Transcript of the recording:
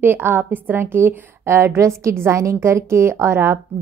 पे आप इस तरह के ड्रेस की डिज़ाइनिंग करके और आप।